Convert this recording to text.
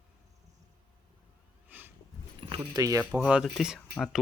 Тут дає погладитись, а тут.